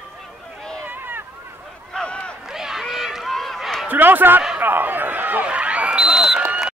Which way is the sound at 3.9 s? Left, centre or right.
Right.